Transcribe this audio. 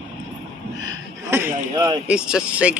Ay, ay, ay. He's just shaking.